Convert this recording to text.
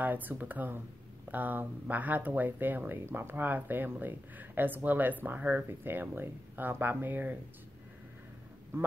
To become. My Hathaway family, my Pride family, as well as my Hervey family by marriage.